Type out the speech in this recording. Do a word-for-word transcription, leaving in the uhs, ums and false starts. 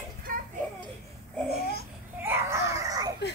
Perfect.